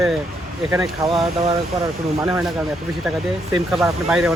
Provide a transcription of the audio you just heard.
এখানে খাওয়া দাওয়া করার কোনো মানে হয় না, কারণ এত বেশি টাকা দিয়ে সেম খাবার আপনি বাইরে।